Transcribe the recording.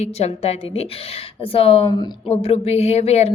ಈಗ ಚೆಲ್ತಾ ಇದ್ದೀನಿ. ಸೊ ಒಬ್ಬರು ಬಿಹೇವಿಯರ್.